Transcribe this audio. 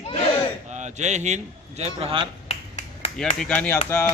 जय हिंद, जय प्रहार. या ठिकाणी आता.